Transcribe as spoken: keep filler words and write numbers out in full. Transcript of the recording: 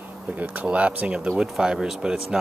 Like a collapsing of the wood fibers, but it's not.